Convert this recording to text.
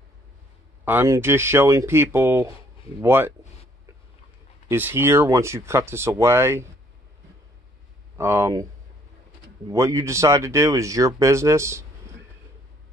I'm just showing people what is here once you cut this away. What you decide to do is your business.